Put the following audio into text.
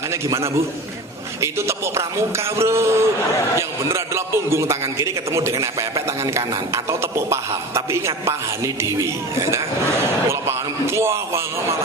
Tangannya gimana, Bu? Itu tepuk pramuka, bro. Yang benar adalah punggung tangan kiri ketemu dengan epek-epek tangan kanan atau tepuk paha. Tapi ingat, pahane dewe. Ya, nah. Kalau pahane wah malah.